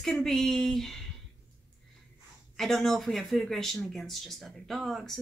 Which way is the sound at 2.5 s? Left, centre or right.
Centre.